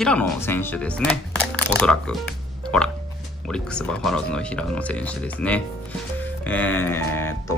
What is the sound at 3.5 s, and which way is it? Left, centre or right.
Speech, centre.